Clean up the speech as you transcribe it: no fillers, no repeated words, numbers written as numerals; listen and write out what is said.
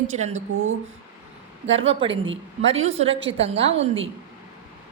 గర్వపడింది మరియు సురక్షితంగా ఉంది.